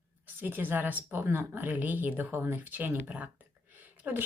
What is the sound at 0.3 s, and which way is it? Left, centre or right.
Speech, right.